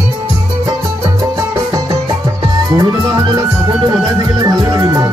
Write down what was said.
বহি থকাসকলে চাপৰটো বজাই থাকিলে ভালেই লাগিব।